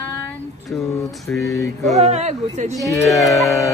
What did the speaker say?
2 3 go.